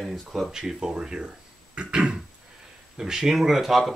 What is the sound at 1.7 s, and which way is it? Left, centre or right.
Beatboxing, right.